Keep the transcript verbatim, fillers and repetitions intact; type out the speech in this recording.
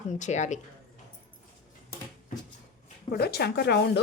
చేయాలి. ఇప్పుడు చంక రౌండ్.